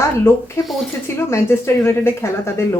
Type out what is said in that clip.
লক্ষ্যে পৌঁছেছিল ম্যানচেস্টার ইউনাইটেডে খেলা তাদের।